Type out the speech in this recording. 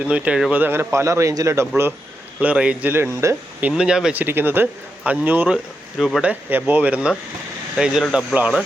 270, അങ്ങനെ പല റേഞ്ചിലെ ഡബിളുകൾ റേഞ്ചിലുണ്ട്. ഇന്ന് ഞാൻ വെച്ചിരിക്കുന്നത് 500 രൂപയുടെ എബോ വരുന്ന റേഞ്ചിലെ ഡബിളാണ്.